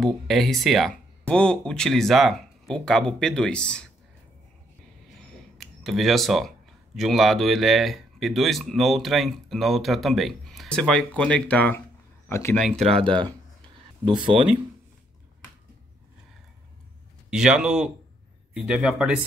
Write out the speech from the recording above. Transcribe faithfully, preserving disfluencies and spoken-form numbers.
R C A. Vou utilizar o cabo P dois. Então veja só, de um lado ele é P dois, na outra, na outra também. Você vai conectar aqui na entrada do fone. E já no e deve aparecer.